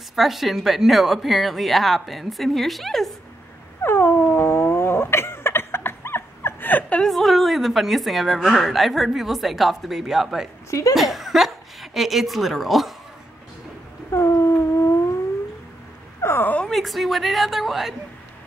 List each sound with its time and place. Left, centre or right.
0.1 s speech: centre
3.8 s dog: left
7.1 s speech: centre
10.7 s speech: left
11.0 s speech: centre
14.1 s a sound: left
16.2 s a sound: left
16.6 s speech: centre